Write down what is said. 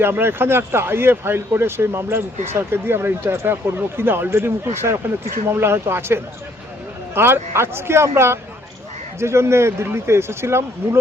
আমরা এখানে একটা আইএ ফাইল করে সেই মামলায় মুকুল স্যারকে দিয়ে আমরা ইন্টারফেয়ার করবো কিনা। অলরেডি মুকুল স্যার ওখানে কিছু মামলা হয়তো আছেন। আর আজকে আমরা যে জন্যে দিল্লিতে এসেছিলাম, মূলত।